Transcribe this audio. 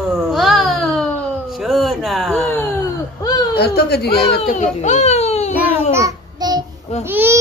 সোনা। তোকে দিবে, এবার তোকে দিবে।